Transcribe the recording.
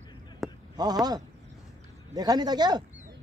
हाँ हाँ, देखा नहीं था क्या?